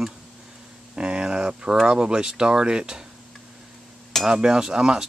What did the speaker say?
And probably start it, I'll be honest, I might